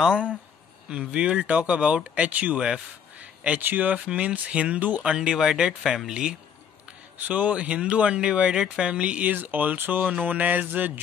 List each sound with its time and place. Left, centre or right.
0.8 s speech: centre
5.0 s speech: centre
7.2 s speech: right